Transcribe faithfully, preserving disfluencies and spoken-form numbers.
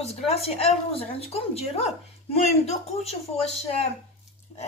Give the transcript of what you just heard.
Glacé، اي روز عندكم ديروه. المهم ذوقوا وشوفوا واش.